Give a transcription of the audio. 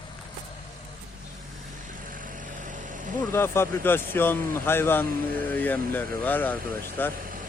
Burada fabrikasyon hayvan yemleri var arkadaşlar.